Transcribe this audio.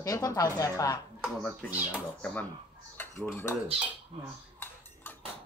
เห็นคนเฒ่าแสบปาก ว่ามันเป็นหยังดอก แต่มันหล่นไปเลย นะ